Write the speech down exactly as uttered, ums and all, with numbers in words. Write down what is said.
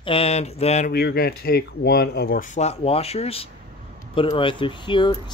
And then we are gonna take one of our flat washers, put it right through here.